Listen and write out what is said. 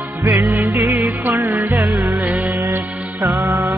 వెండి కొండల్లే.